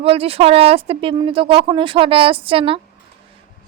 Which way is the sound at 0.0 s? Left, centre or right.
Right.